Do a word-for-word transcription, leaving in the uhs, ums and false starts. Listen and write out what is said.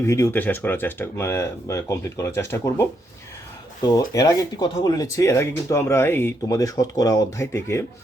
ভিডিওতে শেষ করার চেষ্টা, মানে কমপ্লিট করার চেষ্টা করব। তো এর আগে একটি কথা বলে নিচ্ছি, এর আগে কিন্তু আমরা এই তোমাদের শতকরা অধ্যায় থেকে।